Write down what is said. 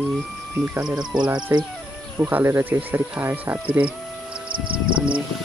निकालेर खोला चाहिँ उखालेर चाहिँ यसरी खायो साथीले। अनि।